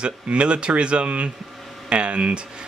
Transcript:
Militarism and